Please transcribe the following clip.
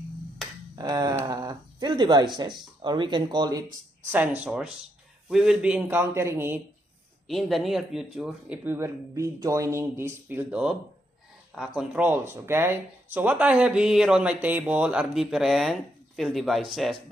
Field devices, or we can call it sensors. We will be encountering it in the near future if we will be joining this field of controls. Okay, so what I have here on my table are different field devices.